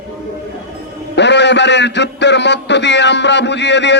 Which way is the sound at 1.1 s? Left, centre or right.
Left.